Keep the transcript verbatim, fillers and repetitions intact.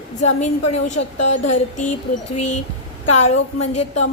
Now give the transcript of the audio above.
जमीन पण येऊ शकतं, धरती, पृथ्वी. काळोख म्हणजे तम.